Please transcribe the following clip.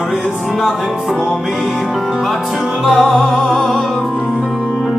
There is nothing for me but to love you.